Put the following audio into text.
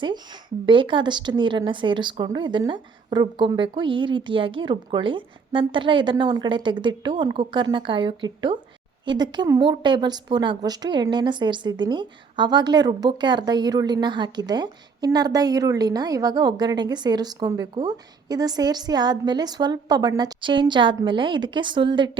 ಬೇಕಾದಷ್ಟು ನೀರನ್ನು ಸೇರಿಸ್ಕೊಂಡು ಇದನ್ನು ರುಬ್ಕೊಬೇಕು. ಈ ರೀತಿಯಾಗಿ ರುಬ್ಕೊಳ್ಳಿ. ನಂತರ ಇದನ್ನು ಒಂದು ಕಡೆ ತೆಗೆದಿಟ್ಟು ಒಂದು ಕುಕ್ಕರ್ನ ಕಾಯೋಕ್ಕಿಟ್ಟು ಇದಕ್ಕೆ 3 ಟೇಬಲ್ ಸ್ಪೂನ್ ಆಗುವಷ್ಟು ಎಣ್ಣೆನ ಸೇರಿಸಿದ್ದೀನಿ. ಆವಾಗಲೇ ರುಬ್ಬೋಕ್ಕೆ ಅರ್ಧ ಈರುಳ್ಳಿನ ಹಾಕಿದೆ. ಇನ್ನು ಅರ್ಧ ಈರುಳ್ಳಿನ ಇವಾಗ ಒಗ್ಗರಣೆಗೆ ಸೇರಿಸ್ಕೊಬೇಕು. ಇದು ಸೇರಿಸಿ ಆದಮೇಲೆ ಸ್ವಲ್ಪ ಬಣ್ಣ ಚೇಂಜ್ ಆದಮೇಲೆ ಇದಕ್ಕೆ ಸುಲಿದಿಟ್ಟು.